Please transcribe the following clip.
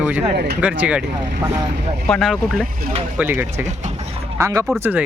नियोजन घरची गाडी. पन्हाळ कुठलं? पलीकडचं का? अंगापूरचंच आहे.